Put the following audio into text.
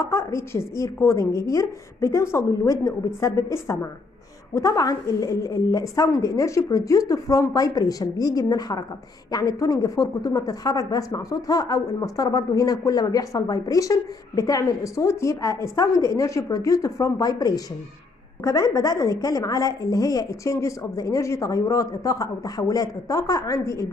Reaches ear causing hear، بتوصل للودن وبتسبب السمع. وطبعا ال sound energy produced from vibration، بيجي من الحركة، يعني ال tuning fork طول ما بتتحرك بسمع صوتها، أو المسطره برضو هنا كل ما بيحصل vibration بتعمل الصوت، يبقى ال sound energy produced from vibration. وكمان بدأنا نتكلم على اللي هي changes of the energy، تغيرات الطاقة أو تحولات الطاقة. عندي.